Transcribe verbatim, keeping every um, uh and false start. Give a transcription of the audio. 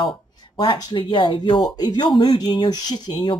well, actually, yeah, if you're if you're moody and you're shitty and you're